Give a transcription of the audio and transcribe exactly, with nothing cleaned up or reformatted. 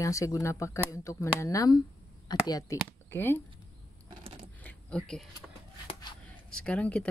Yang saya guna pakai untuk menanam, hati-hati, okey. Okey. Sekarang kita